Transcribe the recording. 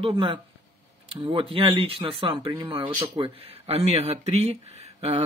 Подобное. Вот, я лично сам принимаю вот такой омега-3.